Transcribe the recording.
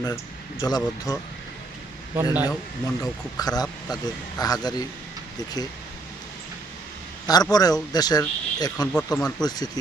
জলাবদ্ধ, বন্যায়। মনটাও খুব খারাপ তাদের আহাজারি দেখে। তারপরেও দেশের এখন বর্তমান পরিস্থিতি।